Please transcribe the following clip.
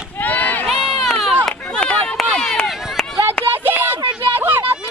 Yeah! Come on, come on. Yeah, Jackie, on her, Jackie.